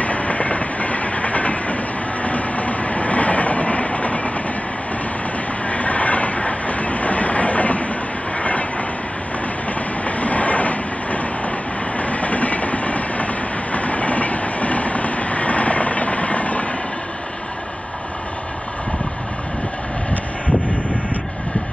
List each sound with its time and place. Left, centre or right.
0.0 s train: left
5.7 s train: left
8.4 s vehicle: left
10.0 s train: left